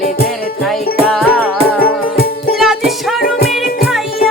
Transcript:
নিজের থাইকা। লাজ শরমের খাইয়া।